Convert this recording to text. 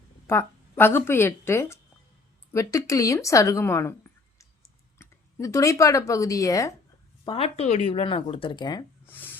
வகுப்பு 8, வெட்டுக்கிளியும் சருகுமானும். இந்த துணைப்பாட பகுதியை பாட்டு வடிவில் நான் கொடுத்துருக்கேன்.